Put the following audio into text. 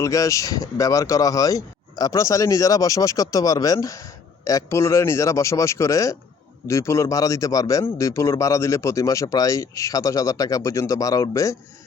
Gas ব্যবহার করা হয়। আপনারা চাইলে নিজেরা বসবাস করতে পারবেন। এক ফ্লোরে নিজেরা বসবাস করে দুই ফ্লোর ভাড়া দিতে পারবেন। দুই ফ্লোর ভাড়া দিলে প্রতি মাসে প্রায় 27,000 টাকা পর্যন্ত ভাড়া উঠবে।